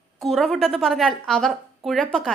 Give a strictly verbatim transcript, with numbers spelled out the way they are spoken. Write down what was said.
കുറവുണ്ടെന്ന് പറഞ്ഞാൽ അവർ കുഴപ്പക്കാർ.